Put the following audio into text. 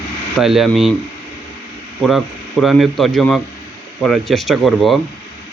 তাইলে আমি পুরা কোরআনের তর্জমা করার চেষ্টা করব।